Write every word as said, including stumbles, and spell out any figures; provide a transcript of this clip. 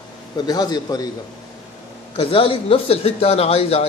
فبهذه الطريقة كذلك نفس الحتة أنا عايز.